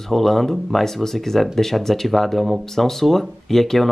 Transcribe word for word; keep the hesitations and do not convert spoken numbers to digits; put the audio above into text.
Rolando, mas se você quiser deixar desativado é uma opção sua. E aqui é o